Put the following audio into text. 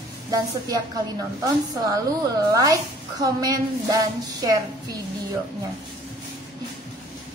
Dan setiap kali nonton selalu like, comment, dan share videonya.